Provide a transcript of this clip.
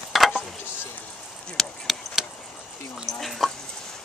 Just seeing You're okay. Being on the island.